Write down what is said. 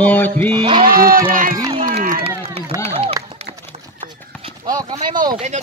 4-3, good for 3. Para kay Taliban. Oh, kamay mo.